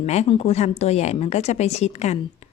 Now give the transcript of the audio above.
ไหมคุณครูทำตัวใหญ่มันก็จะไปชิดกัน